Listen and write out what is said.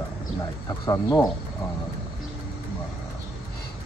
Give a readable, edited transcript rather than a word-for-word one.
ない。たくさんの